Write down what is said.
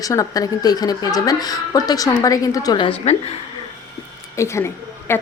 আপনারা কিন্তু এখানে পেয়ে যাবেন। প্রত্যেক সোমবারে কিন্তু চলে আসবেন এখানে।